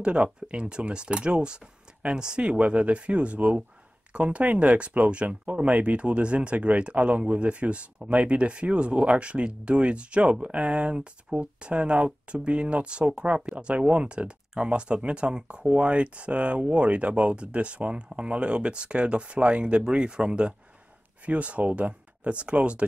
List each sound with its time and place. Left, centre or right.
0.0 s speech: right